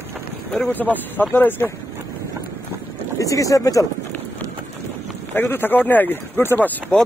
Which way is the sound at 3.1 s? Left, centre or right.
Left.